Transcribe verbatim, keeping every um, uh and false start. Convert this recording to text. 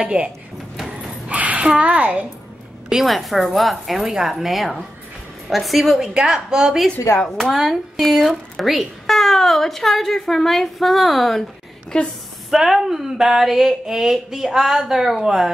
Nugget. Hi. We went for a walk and we got mail. Let's see what we got, Bulbies. We got one, two, three. Oh, a charger for my phone. 'Cause somebody ate the other one.